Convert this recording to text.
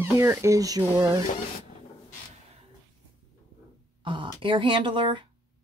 Here is your air handler.